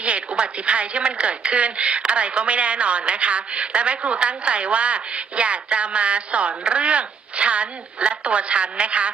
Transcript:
เหตุอุบัติภัยที่มันเกิดขึ้นอะไรก็ไม่แน่นอนนะคะ และแม่ครูตั้งใจว่าอยากจะมาสอนเรื่องฉันและตัวฉันนะคะ